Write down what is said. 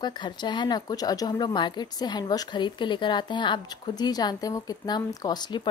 का खर्चा है ना कुछ। और जो हम लोग मार्केट से हैंड वॉश ख़रीद के लेकर आते हैं, आप खुद ही जानते हैं वो कितना कॉस्टली।